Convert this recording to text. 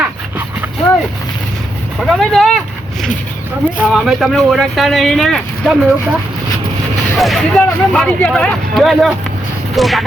પગાભાઈ તો અમે તમને ઓળખતા નહીં ને. કેમ એવું કા? સીધા અમે મારી ગયા. લે લે. તો કાકા.